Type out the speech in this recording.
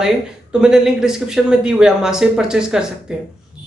रहे हैं तो मैंने लिंक डिस्क्रिप्शन में दी हुई है, आप वहाँ से परचेज कर सकते हैं।